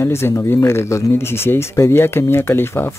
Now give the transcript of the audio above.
De noviembre del 2016 pedía que Mia Khalifa